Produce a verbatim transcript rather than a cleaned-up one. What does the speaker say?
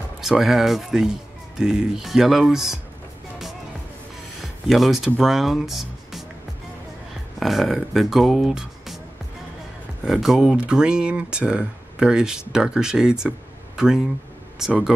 So I have the, the yellows, yellows to browns, uh, the gold, uh, gold green to various darker shades of green. So it goes.